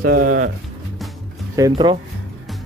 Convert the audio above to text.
Sa sentro.